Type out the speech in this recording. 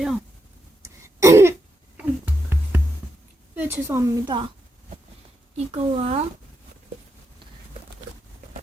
네, 죄송합니다. 이거와.